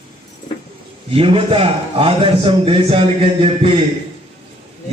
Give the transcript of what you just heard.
యువత ఆదర్శం దేశానికి అని చెప్పి.